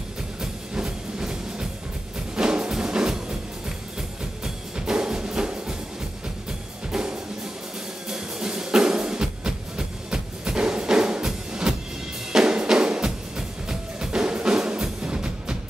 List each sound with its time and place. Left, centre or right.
0.4 s music: centre
4.7 s music: centre
6.9 s music: centre